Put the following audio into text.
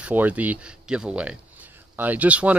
For the giveaway. I just wanted